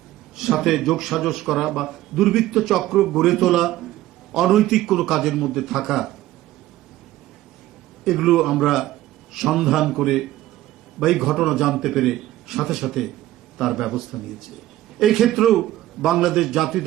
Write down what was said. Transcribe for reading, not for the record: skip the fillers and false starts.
সাথে যোগসাজশ করা বা দুর্বৃত্ত চক্র গড়ে তোলা, অনৈতিক কোনো কাজের মধ্যে থাকা, এগুলো আমরা সন্ধান করে বা এই ঘটনা জানতে পেরে সাথে সাথে তার ব্যবস্থা নিয়েছে। এই ক্ষেত্রেও বাংলাদেশ জাতীয়।